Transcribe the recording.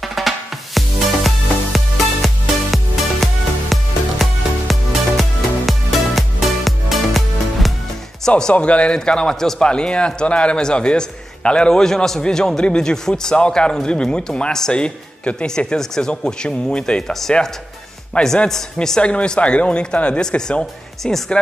Salve, salve galera do canal Matheus Palhinha, tô na área mais uma vez. Galera, hoje o nosso vídeo é um drible de futsal, cara, um drible muito massa aí, que eu tenho certeza que vocês vão curtir muito aí, tá certo? Mas antes, me segue no meu Instagram, o link tá na descrição. Se inscreve